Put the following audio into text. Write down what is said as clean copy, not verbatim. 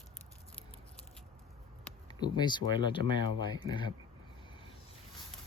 ลูกไม่สวยเราจะไม่เอาไว้นะครับ